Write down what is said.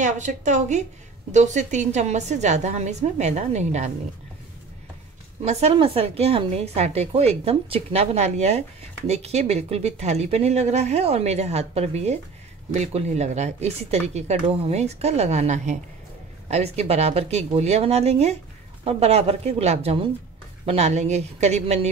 आवश्यकता होगी 2 से 3 चम्मच से ज़्यादा हमें इसमें मैदा नहीं डालनी। मसल मसल के हमने इस आटे को एकदम चिकना बना लिया है। देखिए बिल्कुल भी थाली पे नहीं लग रहा है और मेरे हाथ पर भी ये बिल्कुल नहीं लग रहा है। इसी तरीके का डो हमें इसका लगाना है। अब इसके बराबर की गोलियां बना लेंगे और बराबर के गुलाब जामुन बना लेंगे। करीब मैंने।